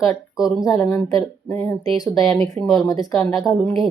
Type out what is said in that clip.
Cut करून झाल्यानंतर ते सुद्धा या मिक्सिंग बाउलमध्येच कांदा घालून घ्यायचा.